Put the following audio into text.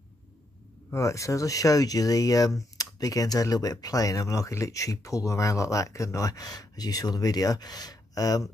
Right, so as I showed you, the big ends had a little bit of play in them, and I could literally pull them around like that, couldn't I? As you saw in the video.